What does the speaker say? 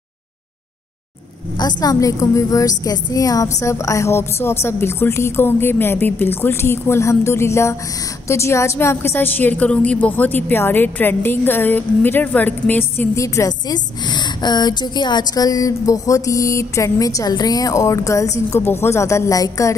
अस्सलाम वालेकुम व्यूअर्स, कैसे हैं आप सब? I hope so आप सब बिल्कुल ठीक होंगे। मैं भी बिल्कुल ठीक हूँ अल्हम्दुलिल्लाह। तो जी आज मैं आपके साथ शेयर करूंगी बहुत ही प्यारे trending mirror work में सिंधी ड्रेसेस जो कि आजकल बहुत ही ट्रेंड में चल रहे हैं और गर्ल्स इनको बहुत ज़्यादा लाइक कर।